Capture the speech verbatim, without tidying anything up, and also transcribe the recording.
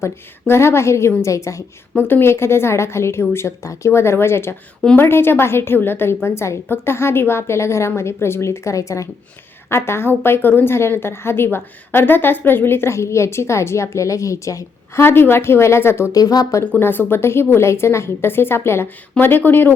घराबाहेर घेऊन जायचा आहे. मग तुम्ही एखाद्या झाडाखाली ठेवू शकता किंवा दरवाजाच्या उंबरठ्याच्या बाहेर ठेवलं तरी पण चालेल. फक्त हा दिवा आपल्याला घरामध्ये प्रज्वलित करायचा नाही. आता हा उपाय करून झाल्यानंतर हा दिवा अर्धा तास प्रज्वलित राहील याची काळजी आपल्याला घ्यायची आहे. हा दिवा ठेवायला जातो तेव्हा आपण कुणासोबतही बोलायचं नाही, तसेच आपल्याला मध्ये कोणी.